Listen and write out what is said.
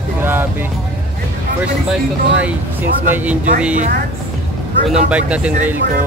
Grabe. First bike to try since my injury. Unang bike na tinrail ko.